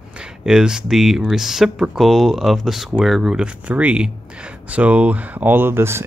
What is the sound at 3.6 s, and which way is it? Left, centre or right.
Speech, right.